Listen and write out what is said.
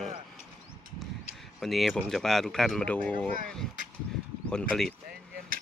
วันนี้ผมจะพาทุกท่านมาดู ผลผลิต